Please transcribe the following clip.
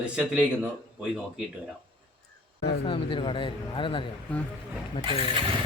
ദൃശ്യത്തിലേക്കൊന്ന് പോയി നോക്കിയിട്ട് വരാം. സമിതിയുടെ കടയായിരിക്കും. ആരെന്നറിയാം? മറ്റേ.